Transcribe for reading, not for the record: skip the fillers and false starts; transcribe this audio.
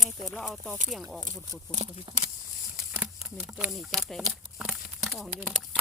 เกิดเราเอาตอเฟียงออกผุดผุดผุดผุด นี่ตัวนี้จับได้เลย ห้องอยู่นี่